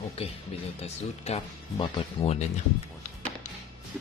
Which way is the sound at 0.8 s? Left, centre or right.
Left.